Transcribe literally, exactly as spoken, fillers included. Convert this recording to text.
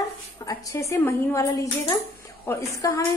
अच्छे से महीन वाला लीजिएगा और इसका हमें।